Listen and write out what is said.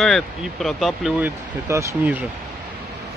И протапливает этаж ниже.